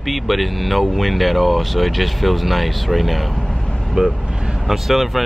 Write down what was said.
But there's no wind at all, so it just feels nice right now. But I'm still in front.